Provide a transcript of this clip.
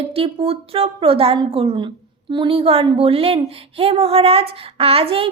একটি পুত্র প্রদান করুন। মুনিগণ বললেন, হে মহারাজ, আজ এই